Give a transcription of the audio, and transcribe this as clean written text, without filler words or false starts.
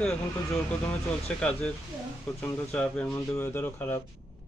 এখন তো জোর কদমে চলছে কাজের, প্রচণ্ড চাপ, এর মধ্যে ওয়েদারও খারাপ।